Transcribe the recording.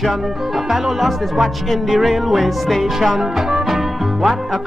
A fellow lost his watch in the railway station. What a